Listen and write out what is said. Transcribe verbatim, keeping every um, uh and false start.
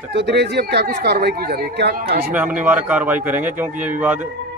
तो दिनेश जी, अब क्या कुछ कार्रवाई की जा रही है? क्या इसमें हम निवारक कार्रवाई करेंगे, क्योंकि ये विवाद।